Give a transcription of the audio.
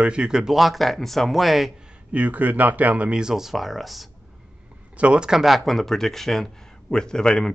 If you could block that in some way, you could knock down the measles virus. So let's come back when the prediction with the vitamin